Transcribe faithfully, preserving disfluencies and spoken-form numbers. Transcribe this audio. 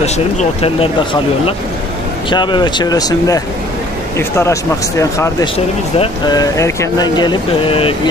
Kardeşlerimiz otellerde kalıyorlar. Kabe ve çevresinde iftar açmak isteyen kardeşlerimiz de e, erkenden gelip e,